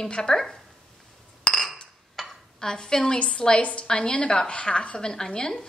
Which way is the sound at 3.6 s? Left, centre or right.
Left.